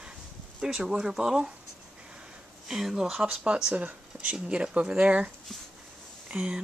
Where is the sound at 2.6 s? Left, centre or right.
Centre.